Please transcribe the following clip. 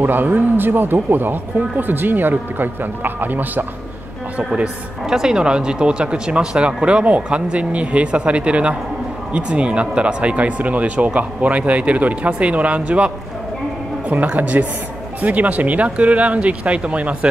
ラウンジはどこだ？コンコース G にあるって書いてたんで、あ、ありました。あそこです。キャセイのラウンジ到着しましたが、これはもう完全に閉鎖されてるな。いつになったら再開するのでしょうか。ご覧いただいている通り、キャセイのラウンジはこんな感じです。続きましてミラクルラウンジ行きたいと思います。